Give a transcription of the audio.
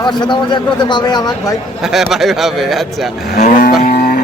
আমার সাথে মজা করতে পাবে আমার ভাই। হ্যাঁ ভাই ভাবে। আচ্ছা।